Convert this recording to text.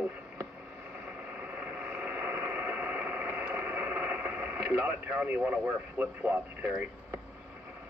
Not a town you want to wear flip-flops, Terry.